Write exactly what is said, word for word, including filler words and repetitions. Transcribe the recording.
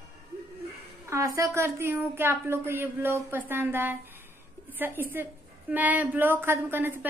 आशा करती हूँ कि आप लोग को ये ब्लॉग पसंद आए। इसे मैं ब्लॉग खत्म करने से पहले।